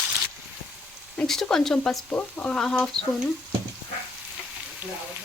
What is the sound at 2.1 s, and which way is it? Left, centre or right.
Speech, left.